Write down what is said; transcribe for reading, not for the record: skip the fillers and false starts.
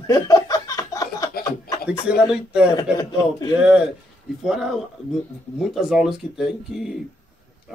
Tem que ser lá no ITEP, é top, é. E fora muitas aulas que tem que.